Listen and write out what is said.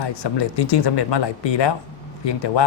สำเร็จจริง ๆสำเร็จมาหลายปีแล้ว เพียงแต่ว่า